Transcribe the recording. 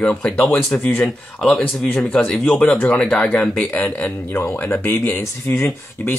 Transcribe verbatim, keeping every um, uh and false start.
You're gonna play double Instant Fusion. I love Instant Fusion because if you open up Dragonic Diagram and, and you know and a baby and Instant Fusion, you basically